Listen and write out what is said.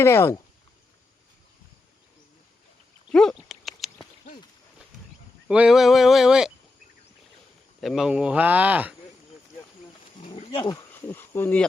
Na yun. Yo. Wait, wait, wait, wait, wait. Tayo manguha. Oh, kuniyak.